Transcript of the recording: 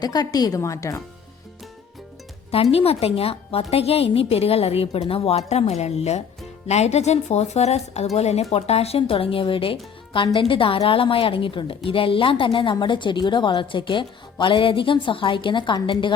Cut ചെയ്ത് മാറ്റണം. തണ്ണിമത്തങ്ങ, വത്തയ്ക്ക എന്നീ പേരുകൾ അറിയപ്പെടുന്ന വാട്ടർമെലണിൽ നൈട്രജൻ, ഫോസ്ഫറസ്, അതുപോലെ തന്നെ പൊട്ടാഷ്യം തുടങ്ങിയവയുടെ കണ്ടന്റ് ധാരാളമായി അടങ്ങിയിട്ടുണ്ട്. ഇതെല്ലാം തന്നെ നമ്മുടെ ചെടിയുടെ വളർച്ചയ്ക്ക് വളരെയധികം സഹായിക്കുന്ന കണ്ടന്റുകൾ.